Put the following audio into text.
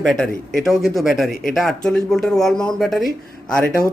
Battery, এটাও কিন্তু battery. এটা 48 ভোল্টের wall mount battery, আর এটা।